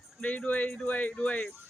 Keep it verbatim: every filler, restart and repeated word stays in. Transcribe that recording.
ด้วยด้วยด้วยด้วย